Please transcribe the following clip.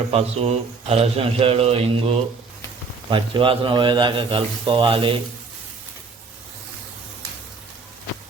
పసుపు, అర చెంచాడు ఇంగు, పచ్చివాసన పోయేదాకా కలుపుకోవాలి.